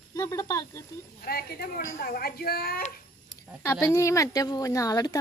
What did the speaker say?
നമ്മുടെ പകുതി. അപ്പൊ നീ മറ്റേ പൂ നാളെ എടുത്താ.